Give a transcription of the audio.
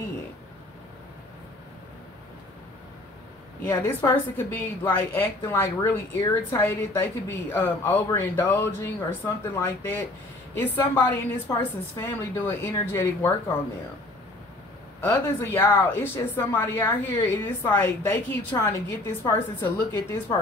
Yeah, this person could be like acting like really irritated. They could be overindulging or something like that. It's somebody in this person's family doing energetic work on them. Others of y'all, it's just somebody out here, and it's like they keep trying to get this person to look at this person.